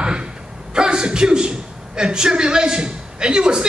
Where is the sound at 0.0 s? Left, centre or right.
Right.